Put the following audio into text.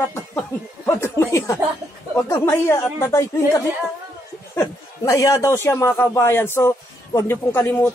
Huwag kang mahiya. Huwag kang mahiya at dadayuhin ka dito. Nahiya daw siya, mga kabayan. So, huwag niyo pong kalimutan.